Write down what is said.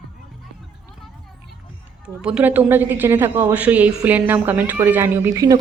তো বন্ধুরা, তোমরা যদি জেনে থাকো অবশ্যই এই ফুলের নাম কমেন্ট করে জানিও। বিভিন্ন।